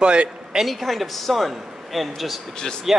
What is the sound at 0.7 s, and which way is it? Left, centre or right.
Speech, centre.